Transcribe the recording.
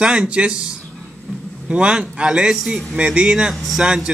Sánchez, Juan Alessi Medina Sánchez.